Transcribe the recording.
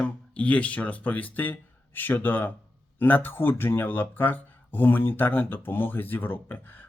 Є що розповісти щодо надходження в лапках гуманітарної допомоги з Європи.